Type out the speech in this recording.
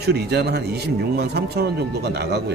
대출 이자는 한 26만 3천 원 정도가 나가고요.